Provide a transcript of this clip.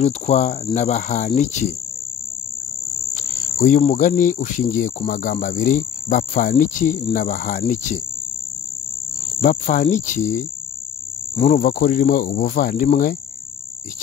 Irutwa na Bahaniki. Uyu mugani ushingiye ku magambo abiri: bapfaniki na bahaniki. Bapfaniki murumva ko ririmo ubuvandimwe.